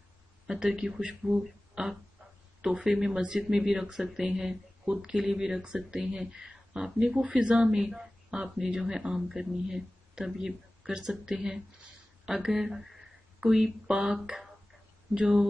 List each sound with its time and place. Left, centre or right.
0.5 s speech: centre
7.2 s speech: right
7.7 s speech: centre